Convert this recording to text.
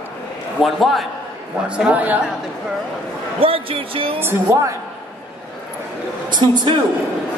1-1. 1-1. Work, Juju. 2-1. 2-2.